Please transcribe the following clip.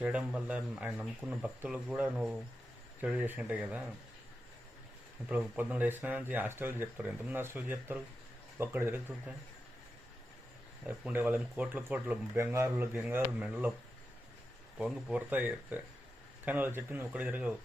చేయడం వల్ల ఆయన నమ్ముకున్న భక్తులకు కూడా నువ్వు చెడు చేసినట్టే కదా. ఇప్పుడు పొద్దున్న లేచిన నుంచి హాస్టల్ చెప్తారు, ఎంతమంది హాస్టల్ చెప్తారు, ఒక్కడు జరుగుతుంటే లేకుంటే వాళ్ళ కోట్లు కోట్లు బెంగారులు గింగారు మెడలో పొంగు పోరుతాయి చెప్తే, కానీ వాళ్ళు చెప్పింది ఒక్కటి జరగవు.